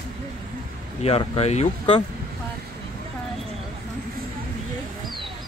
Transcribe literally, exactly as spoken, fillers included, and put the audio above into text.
Яркая юбка.